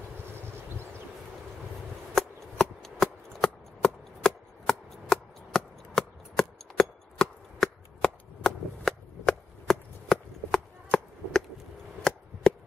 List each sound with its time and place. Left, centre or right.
2.1 s shuffling cards: centre
3.8 s chopping: centre
12.1 s chop: centre